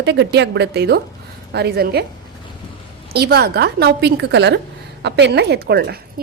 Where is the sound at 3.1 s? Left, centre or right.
Right.